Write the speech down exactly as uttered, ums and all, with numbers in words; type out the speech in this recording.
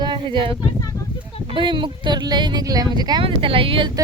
ह्याच्या भुईमुग तर लय निघलाय, म्हणजे काय म्हणते त्याला, येल तर.